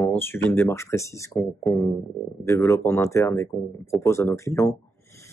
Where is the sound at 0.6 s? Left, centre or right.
Centre.